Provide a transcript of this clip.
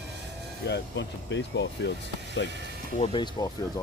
We got a bunch of baseball fields. It's like 4 baseball fields.